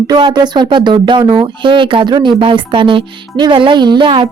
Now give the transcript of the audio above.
ಆದ್ರೆ ಸ್ವಲ್ಪ ದೊಡ್ಡವನು, ಹೇಗಾದ್ರೂ ನಿಭಾಯಿಸ್ತಾನೆ. ನೀವೆಲ್ಲ ಇಲ್ಲೇ ಆಟ.